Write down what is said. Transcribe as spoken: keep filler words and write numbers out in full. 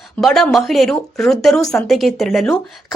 ಬಡ ಮಹಿಳೆಯರು, ವೃದ್ಧರು ಸಂತೆಗೆ ತೆರಳಲು.